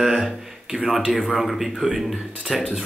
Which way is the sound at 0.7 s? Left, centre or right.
Left.